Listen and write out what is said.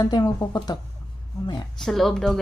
Saan tayo magpuputok? Mamaya. Sa loob daw.